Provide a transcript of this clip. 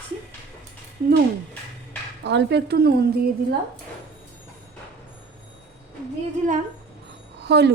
নুন, অল্প একটু নুন দিয়ে দিলাম। দিয়ে দিলাম হলুদ।